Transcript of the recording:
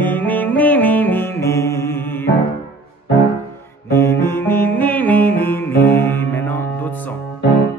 Ni, ni, ni, ni, ni, ni. Ni, ni, ni, ni, ni, ni, ni. Maintenant, d'autres sons.